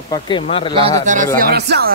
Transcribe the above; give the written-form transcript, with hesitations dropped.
¿Para qué? Más relajante.